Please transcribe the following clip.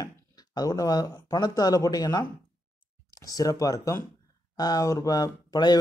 அது கொண்டு பணத்தை அதில் போட்டிங்கன்னா சிறப்பாக இருக்கும். ஒரு பழைய.